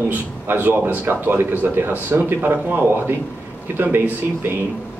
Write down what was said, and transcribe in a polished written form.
As obras católicas da Terra Santa e para com a Ordem, que também se empenhem.